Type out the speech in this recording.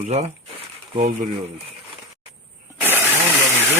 Dolduruyoruz. Helvamızı.